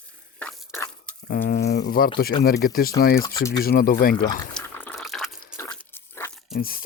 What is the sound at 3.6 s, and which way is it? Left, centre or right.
Speech, left.